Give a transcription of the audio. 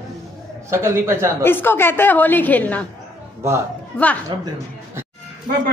शकल नहीं पहचान रहा। इसको कहते हैं होली खेलना। वाह वाह।